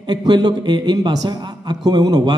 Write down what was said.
È quello che è in base a come uno guarda.